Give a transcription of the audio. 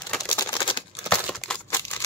(no speech)